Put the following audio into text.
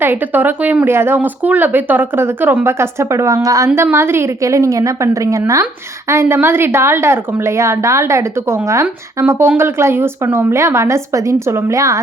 ஆகிட்டு திறக்கவே முடியாது. அவங்க ஸ்கூலில் போய் திறக்கிறதுக்கு ரொம்ப கஷ்டப்படுவாங்க. அந்த மாதிரி இருக்கையில் நீங்கள் என்ன பண்ணுறீங்கன்னா, இந்த மாதிரி டால்டா இருக்கும் இல்லையா, டால்டா எடுத்துக்கோங்க. நம்ம பொங்கலுக்கெலாம் யூஸ் பண்ணுவோம் இல்லையா, வனஸ்பதின்னு சொல்லுவோம் இல்லையா,